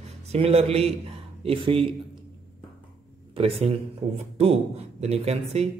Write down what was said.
Similarly, if we pressing 2, then you can see.